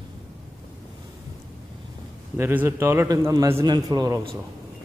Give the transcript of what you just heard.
There is a toilet in the mezzanine floor also.